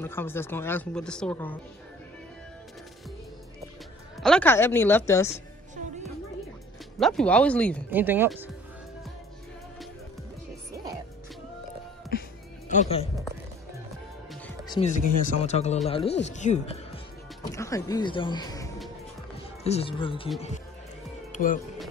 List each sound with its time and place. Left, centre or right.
0.0 s speech: centre
4.2 s speech: centre
7.0 s speech: centre
7.9 s speech: centre
12.6 s speech: left
14.7 s speech: left
21.3 s music: left